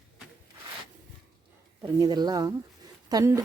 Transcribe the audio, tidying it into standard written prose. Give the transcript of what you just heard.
பாருங்க, இதெல்லாம் தண்டு.